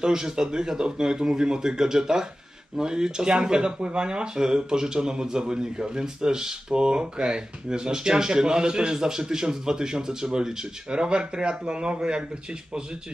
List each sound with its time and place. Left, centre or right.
0.0 s speech: right